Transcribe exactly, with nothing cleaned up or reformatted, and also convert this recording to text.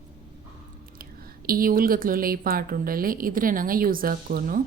ಈ ಉಲ್ಗತ್ಲುಲ್ಲ ಈ ಪಾರ್ಟ್ ಉಂಡಲ್ಲಿ ಇದ್ರೆ ನಂಗೆ ಯೂಸ್ ಹಾಕೋನು.